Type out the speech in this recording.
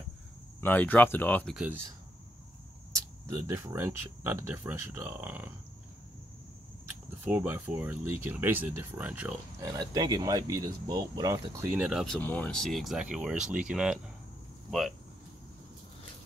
Now he dropped it off because the differential, not the differential, the 4x4 leaking, basically the differential. And I think it might be this bolt, but I have to clean it up some more and see exactly where it's leaking at. But